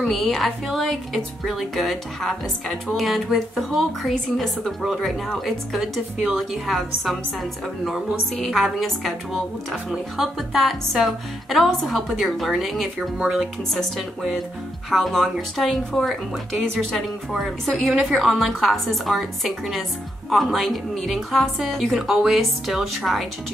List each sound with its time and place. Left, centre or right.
0.0 s a woman's voice: centre
8.4 s a woman's voice: centre
13.2 s speech: centre
14.9 s a woman's voice: centre